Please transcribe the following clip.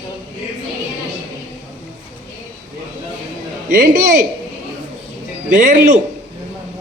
ఏంటి? వేర్లు.